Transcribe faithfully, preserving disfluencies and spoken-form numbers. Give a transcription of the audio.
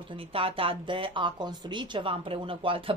Oportunitatea de a construi ceva împreună cu altă.